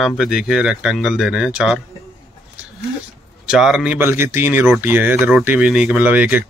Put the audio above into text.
नाम पे देखिए रेक्टेंगल दे रहे हैं, चार नहीं बल्कि तीन ही रोटी है, ये रोटी भी नहीं, मतलब एक एक।